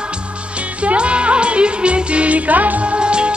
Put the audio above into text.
Вся арифметика.